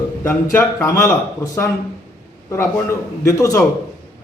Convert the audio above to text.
त्यांच्या कामाला प्रोत्साहन तर आपण देतोच आहोत.